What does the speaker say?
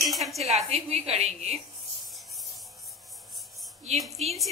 हम चलाते हुए करेंगे। ये 3 से